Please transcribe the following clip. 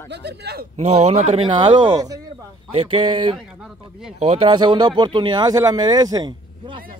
No, no ha terminado. Es que otra segunda oportunidad se la merecen.